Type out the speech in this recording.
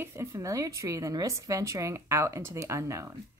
And familiar tree than risk venturing out into the unknown.